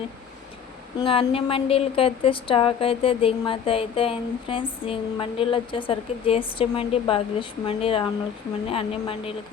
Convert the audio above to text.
ఇంకా అన్ని మండీలకైతే స్టాక్ అయితే దిగుమతి అయితే అయింది ఫ్రెండ్స్. మండీలు వచ్చేసరికి జిఎస్టీ మండి, భాగ్యలక్ష్మి మండి, రామలక్ష్మి మండి, అన్ని మండీలకి.